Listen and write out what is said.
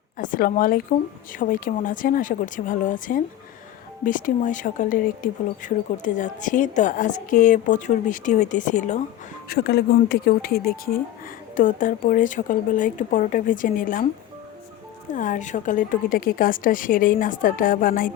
আসসালামু আলাইকুম, সবাই কেমন আছেন? আশা করছি ভালো আছেন। বৃষ্টিময় সকালের একটি ব্লগ শুরু করতে যাচ্ছি। তো আজকে প্রচুর বৃষ্টি হইতেছিল, সকালে ঘুম থেকে উঠেই দেখি। তো তারপরে সকালবেলা একটু পরোটা ভেজে নিলাম, আর সকালে টুকিটাকি কাজটা সেরেই নাস্তাটা বানাই।